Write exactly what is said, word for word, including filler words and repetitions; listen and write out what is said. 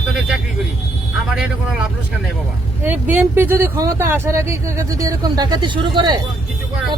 চাকরি করি, আমার এটা কোনো লাভ লোকসান নেই বাবা। এই বিএনপি যদি ক্ষমতা আসার আগে যদি এরকম ডাকাতি শুরু করে। কিছু করার।